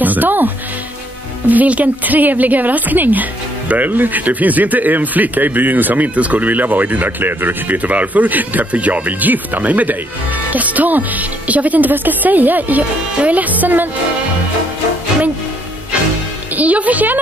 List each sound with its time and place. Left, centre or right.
0.0 s music: right
1.5 s a woman's voice: right
6.1 s a woman's voice: right
16.5 s a woman's voice: right